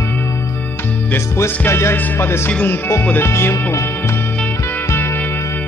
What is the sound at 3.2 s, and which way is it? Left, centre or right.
Music, left.